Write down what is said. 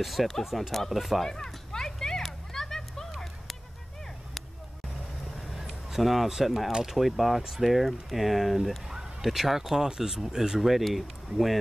Set this on top of the fire. So now I've set my Altoid box there, and the char cloth is ready when